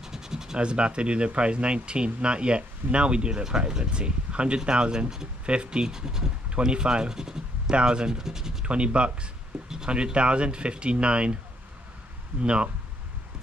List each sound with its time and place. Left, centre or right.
0.0 s scratch: centre
0.6 s speech: right
8.6 s speech: right